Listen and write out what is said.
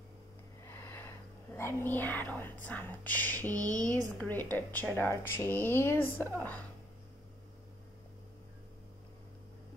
Let me add on some cheese, grated cheddar cheese.